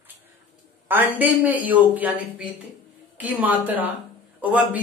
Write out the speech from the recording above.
अंडे में योक यानी पीत की मात्रा वह।